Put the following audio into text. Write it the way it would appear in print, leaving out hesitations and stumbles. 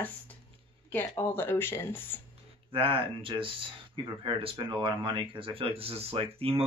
Get all the oceans. That and just be prepared to spend a lot of money, because I feel like this is like the most.